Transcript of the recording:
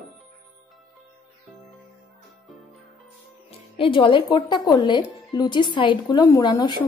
এই জলের কোটটা করলে লুচির সাইডগুলো মোড়ানোর সময়।